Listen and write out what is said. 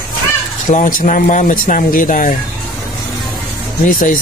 ឆ្លងឆ្នាំបានមួយឆ្នាំគេដែរនេះស្អី។